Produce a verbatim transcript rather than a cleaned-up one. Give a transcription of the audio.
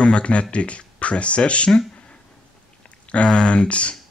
Magnetic precession, and.